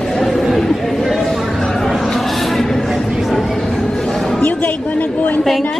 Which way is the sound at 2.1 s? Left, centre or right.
Centre.